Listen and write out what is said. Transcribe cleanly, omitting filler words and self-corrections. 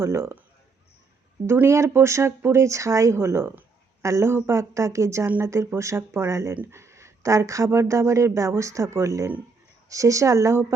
হলো, দুনিয়ার পোশাক পুড়ে ছাই হলো। আল্লাহ পাক তাকে জান্নাতের পোশাক পরালেন, তার খাবার দাবারের ব্যবস্থা করলেন। শেষে আল্লাহ।